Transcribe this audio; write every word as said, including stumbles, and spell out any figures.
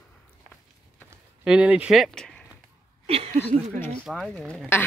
You nearly tripped. Slipping and sliding, yeah.